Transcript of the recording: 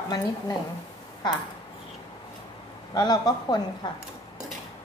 มานิดหนึ่งค่ะ แล้วเราก็คนค่ะ